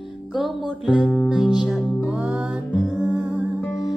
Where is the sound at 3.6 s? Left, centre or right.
Centre.